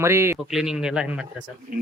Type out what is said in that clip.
ಮರಿ ಕ್ಲೀನಿಂಗ್ ಎಲ್ಲ ಹೆಂಗ್ ಮಾಡ್ತೀರಾ ಸರ್?